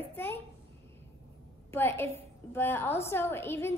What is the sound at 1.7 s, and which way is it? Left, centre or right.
A woman's voice, centre.